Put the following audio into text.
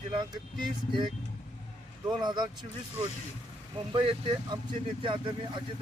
दिनांक 30/1/2024 रोजी मुंबई येथे आमचे नेते आदरणीय अजित.